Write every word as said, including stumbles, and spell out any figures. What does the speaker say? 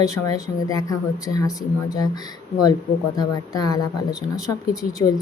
সবাইয়ের সঙ্গে দেখা হচ্ছে, হাসি মজা, গল্প, কথাবার্তা, আলাপ আলোচনা সব কিছুই চলছে।